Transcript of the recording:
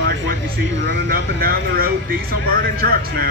Like what you see running up and down the road, diesel burning trucks now.